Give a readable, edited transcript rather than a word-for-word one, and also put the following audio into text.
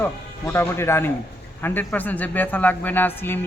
মোটামুটি রানিং 100% যে ব্যথা লাগবে না, স্লিম।